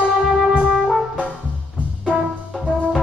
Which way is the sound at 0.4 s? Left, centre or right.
Centre.